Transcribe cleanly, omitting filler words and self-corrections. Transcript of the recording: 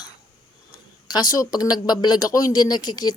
Kaso pag nagbablog ako, hindi nakikita.